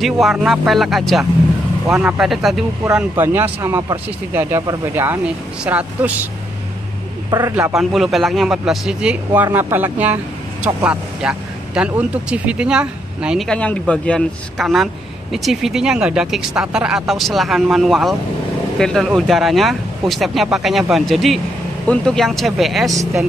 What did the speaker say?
Di warna pelek aja. Warna pelek tadi ukuran bannya sama persis, tidak ada perbedaan nih. 100/80, peleknya 14 cm, warna peleknya coklat ya. Dan untuk CVT-nya, nah ini kan yang di bagian kanan, ini CVT-nya nggak ada kickstarter atau selahan manual. Filter udaranya, footstepnya pakainya ban. Jadi untuk yang CBS dan